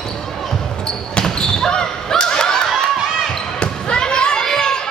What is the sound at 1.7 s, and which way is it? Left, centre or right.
Snicker, left.